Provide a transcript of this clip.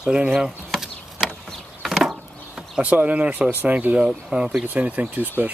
But anyhow, I saw it in there, so I snagged it out. I don't think it's anything too special.